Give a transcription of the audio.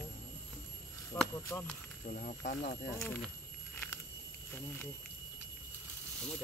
Rồi là họ bán nó thế à? Cho nên đi.